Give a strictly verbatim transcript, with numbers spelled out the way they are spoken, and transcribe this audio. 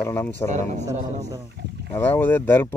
சரணம் சரணம். அதாவது தர்ப்ப.